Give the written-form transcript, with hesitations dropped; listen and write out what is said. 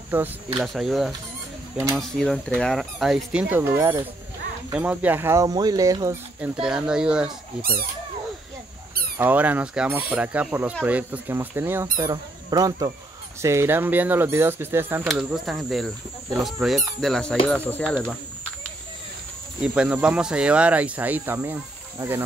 Y las ayudas que hemos ido a entregar a distintos lugares. Hemos viajado muy lejos entregando ayudas y pues ahora nos quedamos por acá por los proyectos que hemos tenido, pero pronto se irán viendo los videos que ustedes tanto les gustan de los proyectos, de las ayudas sociales, ¿va? Y pues nos vamos a llevar a Isaí también, a que nos